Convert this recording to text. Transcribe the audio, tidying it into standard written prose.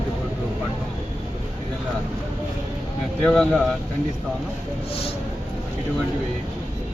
పడటం నిజంగా మేము తీవ్రంగా ఖండిస్తా ఉన్నాం. ఇటువంటివి.